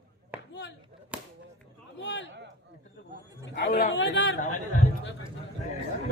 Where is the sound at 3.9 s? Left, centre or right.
Left.